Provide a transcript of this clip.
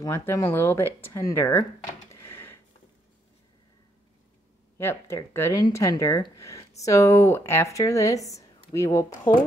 You want them a little bit tender. Yep, they're good and tender. So after this, we will pull.